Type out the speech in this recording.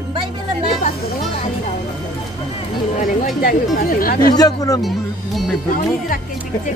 Ija kunam.